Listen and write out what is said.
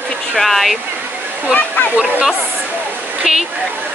To try Kürtős cake.